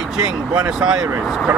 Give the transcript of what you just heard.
Beijing, Buenos Aires,